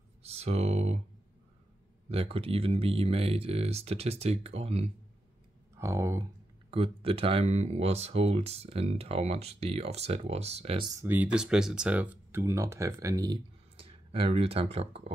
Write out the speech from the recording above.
So there could even be made a statistic on how good the time was holds and how much the offset was, as the displays itself do not have any real-time clock.